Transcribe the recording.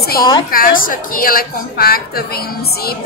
Encaixa aqui, ela é compacta, vem um zíper.